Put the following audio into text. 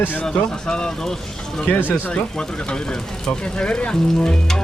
Esto? Dos asadas, dos ¿Qué es esto? Cuatro quesabirrias.